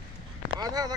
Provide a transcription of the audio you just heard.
आधा आधा।